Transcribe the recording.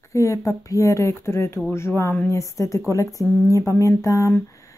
Papiery, które tu użyłam, niestety kolekcji nie pamiętam.